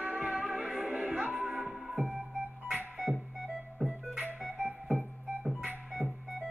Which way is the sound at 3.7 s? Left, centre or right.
Centre.